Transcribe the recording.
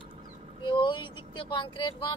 ওই দিক থেকে কংক্রিট বাঁধ।